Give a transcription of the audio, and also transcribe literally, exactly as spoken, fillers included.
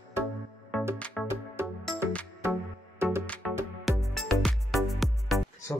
So.